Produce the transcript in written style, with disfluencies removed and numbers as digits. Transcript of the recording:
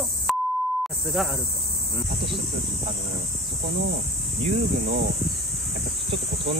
やつがあると。あと一つ、そこの遊具の、やっぱちょっとこうトン